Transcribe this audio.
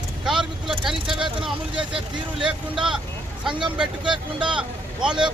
కార్మికుల కనీస వేతనం అమలు చేసే తీరు లేకుండా, సంఘం పెట్టుకోకుండా వాళ్ళ.